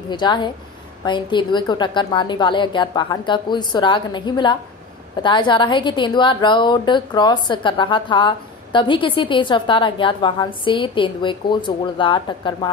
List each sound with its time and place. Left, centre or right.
0.1 s a woman's voice: centre